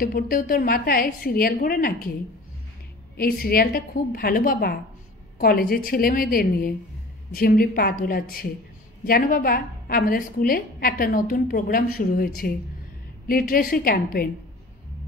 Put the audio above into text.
পড়তেও তোর মাথায় সিরিয়াল ঘোরে নাকি? এই সিরিয়ালটা খুব ভালো বাবা, কলেজের ছেলে মেয়েদের নিয়ে। ঝিমলি পা দোলাচ্ছে। জানো বাবা, আমাদের স্কুলে একটা নতুন প্রোগ্রাম শুরু হয়েছে, লিটারেসি ক্যাম্পেন।